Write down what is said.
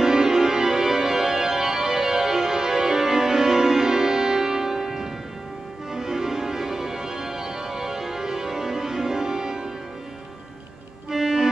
(no speech)